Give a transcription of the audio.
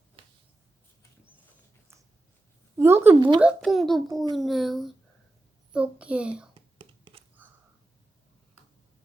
여기 모래공도 보이네요. 여기에요.